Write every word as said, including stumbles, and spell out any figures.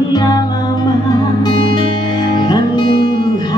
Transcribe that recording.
Pengalaman lalu.